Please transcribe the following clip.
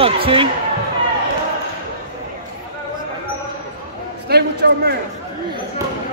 Up, T. Stay with your man.